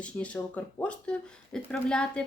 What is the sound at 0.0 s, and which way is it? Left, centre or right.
A woman's voice, centre.